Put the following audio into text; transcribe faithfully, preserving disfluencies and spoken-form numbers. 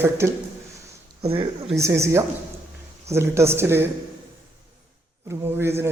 എഫക്റ്റിൽ അത് റീസൈസ് ചെയ്യാം. അതിൽ ടെക്സ്റ്റിൽ റിമൂവ് ചെയ്തതിന്.